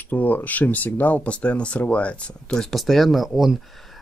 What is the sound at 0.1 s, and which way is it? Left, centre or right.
Speech, left.